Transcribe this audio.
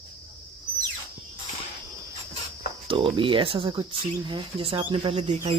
तो अभी ऐसा सा कुछ सीन है जैसे आपने पहले देखा ही।